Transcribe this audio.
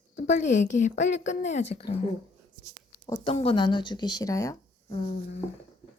빨리 얘기해. 빨리 끝내야지 그럼. 어떤 거 나눠주기 싫어요?